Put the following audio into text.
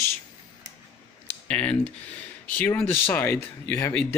And here on the side, you have a